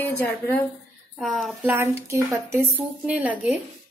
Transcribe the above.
Gerbera plant के पत्ते सूखने लगे।